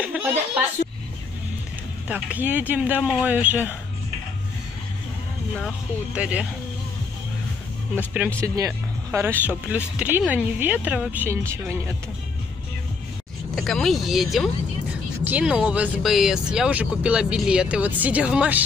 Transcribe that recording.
Так, едем домой уже. На хуторе. У нас прям сегодня хорошо. +3, но ни ветра, вообще ничего нету. Так, а мы едем в кино в СБС. Я уже купила билеты, вот сидя в машине.